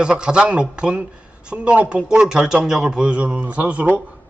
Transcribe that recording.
가장 높은 순도 높은 골 결정력을 보여주는 선수로.